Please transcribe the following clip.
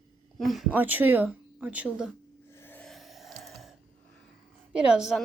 Hı, açıyor. Açıldı. Birazdan.